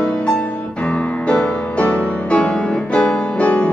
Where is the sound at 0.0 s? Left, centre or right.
Left.